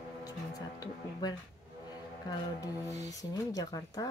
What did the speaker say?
Cuma satu Uber. Kalau di sini di Jakarta.